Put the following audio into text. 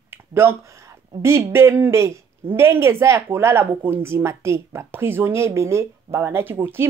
Donc bibembe ndenge eza ya kolala, bokondima te. Baprisonnier ebele babandaki kokima.